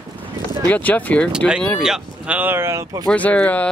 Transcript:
We got Jeff here doing an interview. Yeah. Another Where's our